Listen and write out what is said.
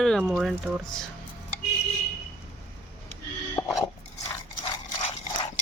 Moren torch.